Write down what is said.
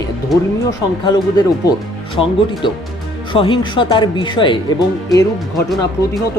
ধর্মীয় সংখ্যালঘুদের ওপর সংগঠিত সহিংসতার বিষয়ে এবং এরূপ ঘটনা প্রতিহত।